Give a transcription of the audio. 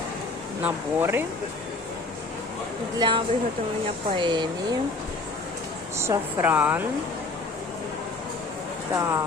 Набори для виготовлення паемії, шафран. Так.